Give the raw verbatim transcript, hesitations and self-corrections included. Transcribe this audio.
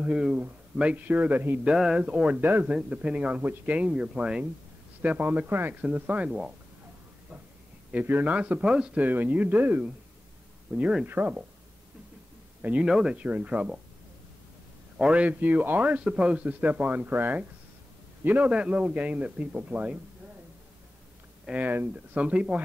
Who makes sure that he does or doesn't, depending on which game you're playing, step on the cracks in the sidewalk. If you're not supposed to and you do, then you're in trouble. And you know that you're in trouble. Or if you are supposed to step on cracks, you know that little game that people play? And some people